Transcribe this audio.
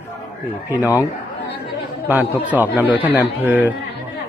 นี่พี่น้อง บ้านทบศอกนำโดยท่านนายอำเภอ